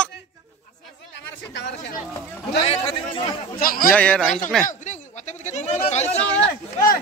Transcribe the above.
Ia, ia, ra·angjok ne.